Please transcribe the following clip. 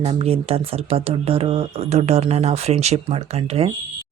ನಮಗಿಂತ ಒಂದು ಸ್ವಲ್ಪ ದೊಡ್ಡೋರನ್ನ ನಾವು ಫ್ರೆಂಡ್ಶಿಪ್ ಮಾಡ್ಕೊಂಡ್ರೆ.